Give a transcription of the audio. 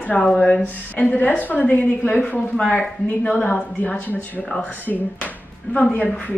Trouwens. En de rest van de dingen die ik leuk vond, maar niet nodig had, die had je natuurlijk al gezien. Want die heb ik voor